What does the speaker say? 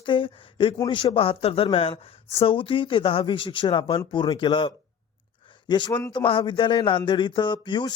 ते 1972 दरम्यान चौथी ते 10वी शिक्षण आपण पूर्ण केलं. यशवंत महाविद्यालय नांदेड इथं PU.